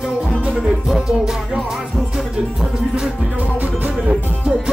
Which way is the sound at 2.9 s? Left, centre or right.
Centre.